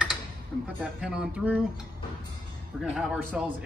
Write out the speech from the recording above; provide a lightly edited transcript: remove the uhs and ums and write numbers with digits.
And put that pin on through. We're gonna have ourselves